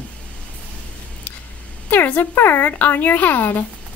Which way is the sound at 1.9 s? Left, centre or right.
Left.